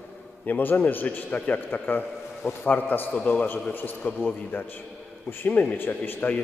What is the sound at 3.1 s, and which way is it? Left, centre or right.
Speech, left.